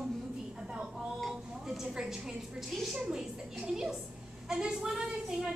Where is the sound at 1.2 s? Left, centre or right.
Centre.